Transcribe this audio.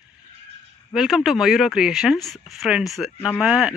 Welcome to Mayura Creations. Friends, நம்ம